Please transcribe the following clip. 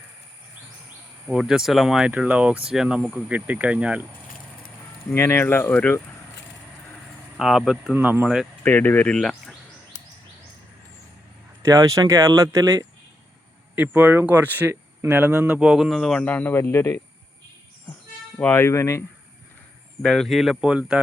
ഊർജ്ജസ്വലമായിട്ടുള്ള oxygen നമുക്ക് കിട്ടിക്കഴിഞ്ഞാൽ ഇങ്ങനെയുള്ള ഒരു ആപത്തും നമ്മളെ തേടി വരില്ല. അത്യാവശ്യം കേരളത്തിൽ ഇപ്പോഴും കുറച്ച് നിലനിന്ന് പോകുന്നത് കൊണ്ടാണ് വലിയൊരു വായുവിന് ഡൽഹിയിലെ പോലത്തെ.